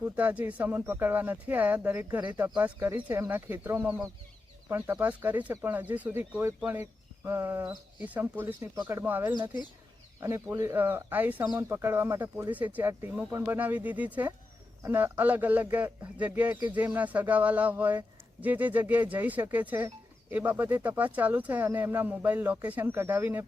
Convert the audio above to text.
પૂરતા હજી ઈસમોને પકડવા નથી આવ્યા. દરેક ઘરે તપાસ કરી છે, એમના ખેતરોમાં પણ તપાસ કરી છે, પણ હજી સુધી કોઈ પણ એક ઈસમ પોલીસની પકડમાં આવેલ નથી. અને આ ઈસમોને પકડવા માટે પોલીસે ચાર ટીમો પણ બનાવી દીધી છે અને અલગ અલગ જગ્યાએ કે જે એમના સગાવાલા હોય, જે જે જગ્યાએ જઈ શકે છે એ બાબતે તપાસ ચાલુ છે અને એમના મોબાઈલ લોકેશન કઢાવીને.